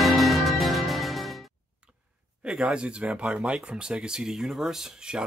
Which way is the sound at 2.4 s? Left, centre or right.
Centre.